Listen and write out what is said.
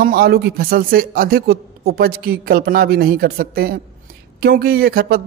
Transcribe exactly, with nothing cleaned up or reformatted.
हम आलू की फसल से अधिक उपज की कल्पना भी नहीं कर सकते हैं, क्योंकि ये खरपतवार।